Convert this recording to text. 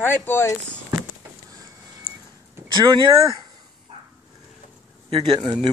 All right, boys. Junior, you're getting a new